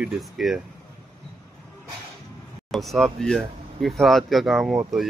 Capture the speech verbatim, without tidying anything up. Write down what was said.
डिस्के है, सब भी है। कोई खराद का काम हो तो।